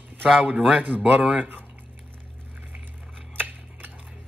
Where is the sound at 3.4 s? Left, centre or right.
Right.